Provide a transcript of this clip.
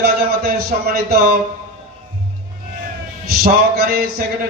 জামাতের সম্মানিত সহকারী সেক্রেটারি।